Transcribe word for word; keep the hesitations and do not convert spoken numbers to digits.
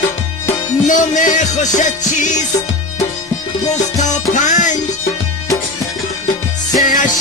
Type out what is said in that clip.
نام خوشت چیست؟ گفتا پنج سه.